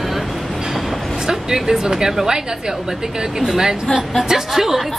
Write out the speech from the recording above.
Stop doing this for the camera. Why not you overthinking the man? Just chill. It's